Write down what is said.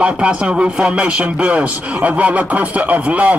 Life passing reformation bills, a roller coaster of love.